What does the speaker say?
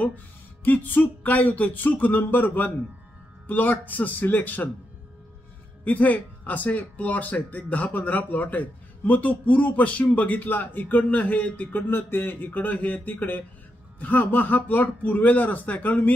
की चूक काय होतोय. चूक नंबर 1, प्लॉटचं सिलेक्शन. इथे असे प्लॉट्स आहेत, एक 10-15 प्लॉट आहेत. मग तो पूर्व पश्चिम बघितला, इकडनं हे तिकडनं ते, इकडं हे तिकडे. हा, मग हा प्लॉट पूर्वेला रस्ता आहे, कारण मी